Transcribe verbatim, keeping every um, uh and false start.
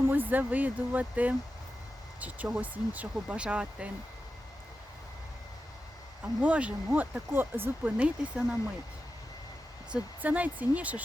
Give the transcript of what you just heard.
Комусь завидувати чи чогось іншого бажати. А можемо тако зупинитися на мить. Це, це найцінніше,